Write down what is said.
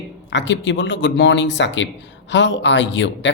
Akib কি বললো? Good morning Sakib, how are you?